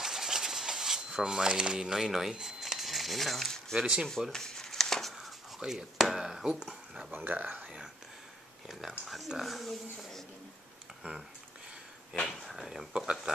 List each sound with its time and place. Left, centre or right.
0.0 s a sound: centre
2.4 s crumpling: centre
3.8 s speech: right
4.3 s a sound: centre
5.6 s speech: centre
5.9 s speech: centre
6.2 s speech: centre
6.6 s a sound: centre
7.2 s speech: right
9.0 s speech: centre
12.2 s a sound: centre
12.4 s speech: centre
12.9 s speech: right